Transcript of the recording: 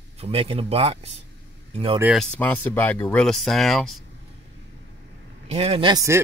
For making the box. You know, they're sponsored by Gorilla Soundz. Yeah, and that's it,